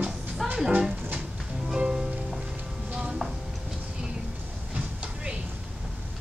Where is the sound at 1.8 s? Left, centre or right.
Centre.